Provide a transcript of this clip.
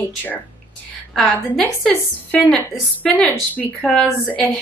Nature. The next is spinach because it